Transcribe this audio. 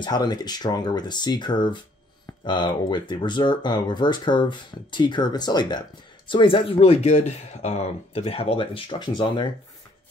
How to make it stronger with a C curve or with the reverse curve, T curve, and stuff like that. So anyways, that's really good that they have all that instructions on there.